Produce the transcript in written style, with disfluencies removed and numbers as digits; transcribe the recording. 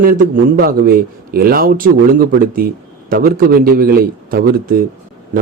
நேரத்துக்கு முன்பாகவே எல்லாவற்றையும் ஒழுங்குபடுத்தி தவிர்க்க வேண்டியவைகளை தவிர்த்து.